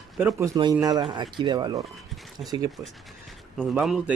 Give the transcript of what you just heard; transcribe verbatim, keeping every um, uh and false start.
Pero pues no hay nada aquí de valor. Así que pues nos vamos de